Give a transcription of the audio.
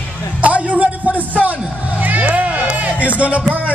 Are you ready for the sun? Yeah. It's gonna burn.